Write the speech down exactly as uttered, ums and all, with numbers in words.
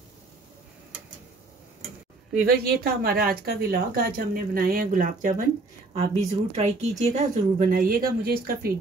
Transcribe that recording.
Weaver, ये था हमारा आज का व्लॉग। आज हमने बनाए हैं गुलाब जामुन। आप भी ज़रूर ट्राई कीजिएगा, ज़रूर बनाइएगा। मुझे इसका फीडबैक।